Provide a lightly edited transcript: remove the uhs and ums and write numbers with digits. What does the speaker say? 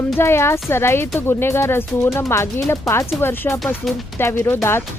हमजा या सराईत गुन्हेगार असून मागील 5 वर्षापासून त्याविरोधात.